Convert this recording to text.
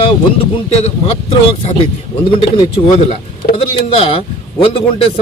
ಒಂದು ಗುಂಟೆ ಮಾತ್ರ ಹೋಗಕ್ಕೆ ಸಾಧ್ಯ ಐತಿ, ಒಂದು ಗುಂಟೆಕ್ಕಿಂತ ಹೆಚ್ಚು ಹೋಗೋದಿಲ್ಲ. ಅದರಿಂದ ಒಂದು ಗುಂಟೆ.